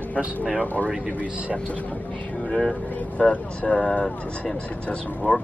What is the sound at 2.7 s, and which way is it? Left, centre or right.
Speech, left.